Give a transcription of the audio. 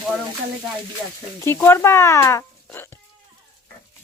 গরমকালে গায়ে দিয়ে আসে। কি করবা?